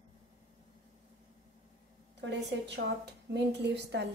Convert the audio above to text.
थोड़े से chopped mint leaves डाल।